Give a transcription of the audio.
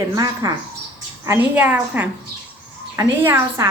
มากค่ะ อันนี้ยาวค่ะ อันนี้ยาว